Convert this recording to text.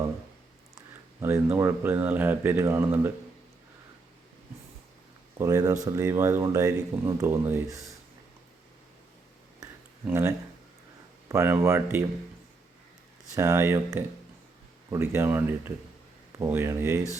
നല്ല ഇന്ന് കുഴപ്പമില്ല, നല്ല ഹാപ്പിയായിട്ട് കാണുന്നുണ്ട്. കുറേ ദിവസം ലീവായത് കൊണ്ടായിരിക്കും എന്ന് തോന്നുന്നു ഗൈസ്. അങ്ങനെ പഴം വാട്ടിയും ചായയൊക്കെ കുടിക്കാൻ വേണ്ടിയിട്ട് പോവുകയാണ് ഗൈസ്.